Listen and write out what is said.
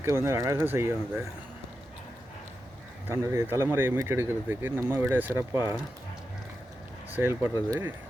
வந்து அழகாக செய்யும். அதை தன்னுடைய தலைமுறையை மீட்டெடுக்கிறதுக்கு நம்ம விட சிறப்பாக செயல்படுறது.